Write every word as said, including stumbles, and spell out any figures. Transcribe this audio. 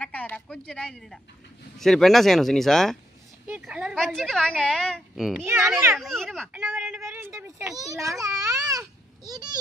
கொஞ்ச நேரம் இருடா. சரி, இப்போ என்ன செய்யணும் சினிசா? வச்சுட்டு வாங்க. ம். நீ இருமா. நம்ம ரெண்டு பேரும் இந்த மிஸ் எடுத்துக்கலாம்.